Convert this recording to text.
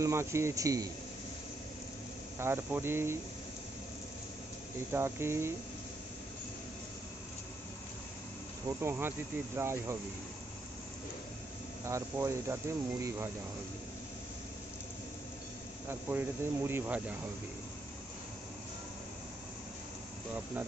মাখিয়েছি। তারপরে এটাকে ছোটো হাঁড়িতে ড্রাই হবে, তারপর এটাতে মুড়ি ভাজা হবে, তারপর এটাতে মুড়ি ভাজা হবে। তো আপনারা।